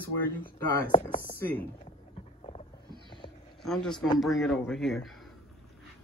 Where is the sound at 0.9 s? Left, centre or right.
Centre.